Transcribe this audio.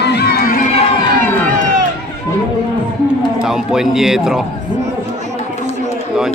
Sta un po' indietro. Non